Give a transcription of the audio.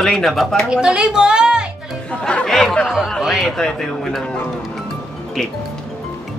Tuloy na ba? Parang wala. Ituloy mo! Ituloy mo! Okay. Okay, ito yung unang clip.